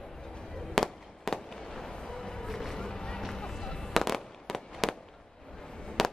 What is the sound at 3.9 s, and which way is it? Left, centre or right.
Fireworks, centre.